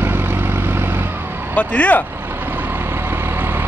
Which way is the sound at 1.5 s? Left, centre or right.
Left.